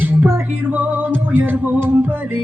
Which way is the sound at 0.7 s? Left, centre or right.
Right.